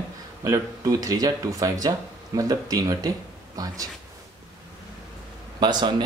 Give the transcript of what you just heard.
मतलब 2 3 जा 2 5 जा, मतलब 3/5। बात समझ में।